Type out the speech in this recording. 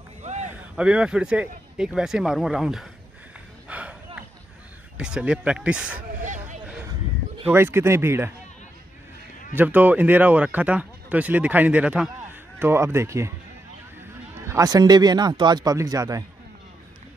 अभी मैं फिर से एक वैसे ही मारूंगा राउंड। चलिए प्रैक्टिस। तो गाइस कितनी भीड़ है, जब तो अंधेरा हो रखा था तो इसलिए दिखाई नहीं दे रहा था, तो अब देखिए आज संडे भी है ना, तो आज पब्लिक ज़्यादा है।